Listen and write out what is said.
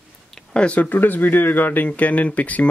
Hi, so today's video regarding Canon Pixma